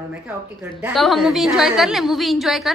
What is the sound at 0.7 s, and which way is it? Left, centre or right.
A woman's voice, centre.